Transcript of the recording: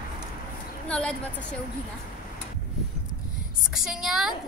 No ledwo co się ugina. Skrzynia.